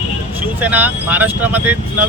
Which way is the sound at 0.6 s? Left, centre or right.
Centre.